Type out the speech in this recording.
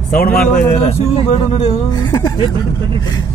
Sound ಮಾಡ್ತಾ ಇದ್ದಾರೆ. ಬೇಡ ನಡಿ.